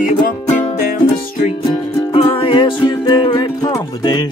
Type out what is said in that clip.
You walking down the street, I ask you very confidential.